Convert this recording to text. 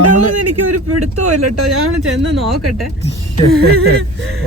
എനിക്കൊരു പിടുത്തവും ഇല്ല കേട്ടോ. ഞാൻ ചെന്ന് നോക്കട്ടെ.